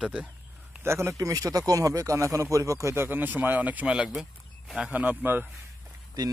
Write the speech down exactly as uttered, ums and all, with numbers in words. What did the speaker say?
তো এখন একটু মিষ্টতা কম হবে, কারণ এখনো পরিপক্ক হইতে এখনো সময় অনেক সময় লাগবে। এখন আপনার তিন।